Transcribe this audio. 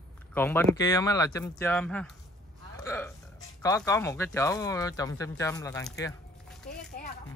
Còn bên kia mới là chôm chôm ha. Có một cái chỗ trồng chôm chôm là đằng kia.